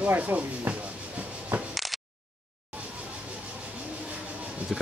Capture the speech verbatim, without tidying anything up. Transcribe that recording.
我会做味啊。